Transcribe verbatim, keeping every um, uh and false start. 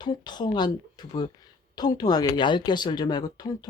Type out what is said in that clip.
통통한 두부, 통통하게 얇게 썰지 말고 통통.